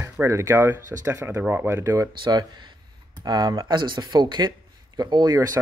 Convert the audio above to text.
Ready to go. So it's definitely the right way to do it. So as it's the full kit, you've got all your